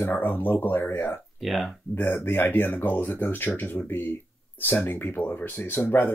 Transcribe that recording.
In our own local area. Yeah. The idea and the goal is that those churches would be sending people overseas. So rather